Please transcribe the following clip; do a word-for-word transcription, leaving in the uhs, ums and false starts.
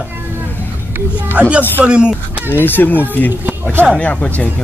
Adeɛ fa me mu. Yɛnhyɛ mu fie. Ɔkyena ne akɔ kyɛke.